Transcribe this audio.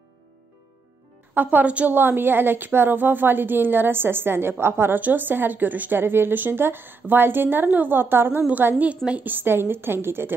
Aparıcı Lamiyə Ələkbərova valideynlərə səslənib. Aparıcı səhər görüşləri verilişində valideynlərin övladlarını müğənni etmək istəyini tənqid edib.